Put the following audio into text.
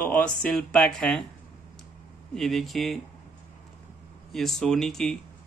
और seal pack है। ये देखिए, ये सोनी की।